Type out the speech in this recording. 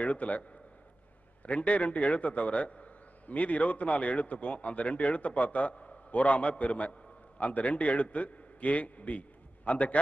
எழுத்துல ரெண்டே ரெண்டு எழுத்தை தவிர மீதி 24 எழுத்துக்கும் அந்த ரெண்டு எழுத்தை பார்த்தா பொறாம பெருமை. அந்த ரெண்டு எழுத்து KB. அந்த.